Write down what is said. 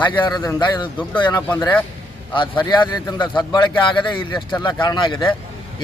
ಹಾಗೆ ಇರೋದ್ರಿಂದ ಇದು ದುಡ್ಡು ಏನಪ್ಪ ಅಂದರೆ ಅದು ಸರಿಯಾದ ರೀತಿಯಿಂದ ಸದ್ಬಳಕೆ ಆಗದೆ ಇಲ್ಲಿ ಎಷ್ಟೆಲ್ಲ ಕಾರಣ ಆಗಿದೆ.